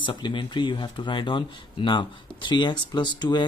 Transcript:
Supplementary you have to write down. Now 3x plus 2x.